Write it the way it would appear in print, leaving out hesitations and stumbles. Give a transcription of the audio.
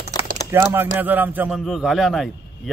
त्या मागण्या जर आमच्या मंजूर झाल्या नाहीत.